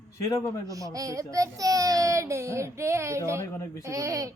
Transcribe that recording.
সেরকম একজন মানুষ পেয়েছি আসলে। হ্যাঁ, এটা অনেক অনেক বেশি ধন্যবাদ।